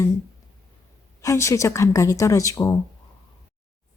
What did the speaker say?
현실적 감각이 떨어지고.